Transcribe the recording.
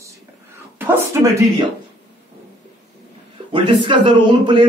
First material, we'll discuss the role played.